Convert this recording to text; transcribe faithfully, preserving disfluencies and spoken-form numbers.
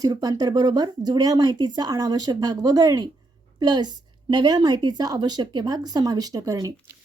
रूपांतर बरोबर जुन्या माहितीचा अनावश्यक भाग वगळणे प्लस नव्या माहितीचा आवश्यक भाग समाविष्ट करणे.